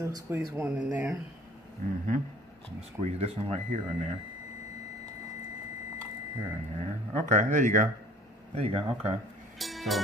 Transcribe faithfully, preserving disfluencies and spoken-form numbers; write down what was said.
Squeeze one in there. Mm-hmm. I'm gonna squeeze this one right here in there. Here and there. Okay, there you go. There you go. Okay. So.